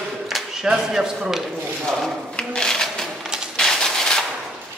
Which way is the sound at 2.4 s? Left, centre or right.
Centre.